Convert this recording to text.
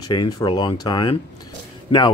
Changed for a long time. Now,